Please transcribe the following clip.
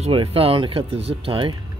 Here's what I found. I cut the zip tie.